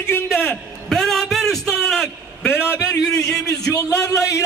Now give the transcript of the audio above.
Günde beraber ıslanarak, beraber yürüyeceğimiz yollarla.